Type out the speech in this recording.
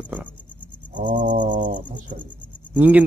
ったら。ああ、確かに。人間。